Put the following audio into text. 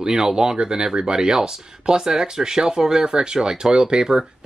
you know, longer than everybody else. Plus that extra shelf over there for extra like toilet paper.